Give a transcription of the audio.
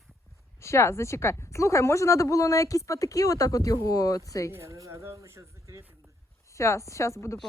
Щас, зачекай. Слухай, може, треба було на якісь патики отак от його цей. Не, не надо, мы сейчас закрепим. Щас, щас буду.